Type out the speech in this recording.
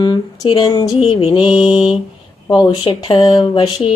चिरञ्जीविने वौषठ।